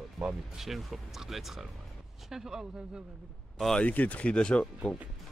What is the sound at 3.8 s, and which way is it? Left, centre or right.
Speech, left.